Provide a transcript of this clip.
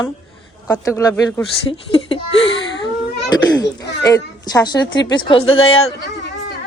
কতগুলা বের করছি। এই শাশুড়ি থ্রি পিস খুঁজতে যাই।